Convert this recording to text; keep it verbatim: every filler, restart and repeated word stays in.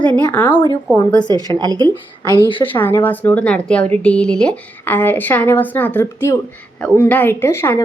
തന്നെ ആ ഒരു കോൺവെർസേഷൻ അല്ലെങ്കിൽ അനീഷ് ഷാനവാസിനോട് നടത്തിയ ആ ഒരു ഡീലിൽ ഷാനവാസിന് അതൃപ്തി ഉണ്ടായിട്ട് ഷാനവാസ്.